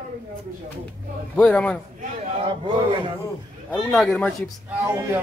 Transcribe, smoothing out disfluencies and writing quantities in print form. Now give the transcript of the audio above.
Boy ramana. Ari kunaka here machips?